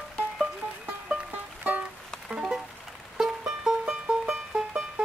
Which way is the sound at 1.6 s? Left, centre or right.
Right.